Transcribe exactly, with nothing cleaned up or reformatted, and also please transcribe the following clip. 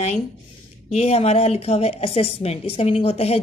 Nine ये हमारा लिखा हुआ है असेसमेंट, इसका मीनिंग होता है।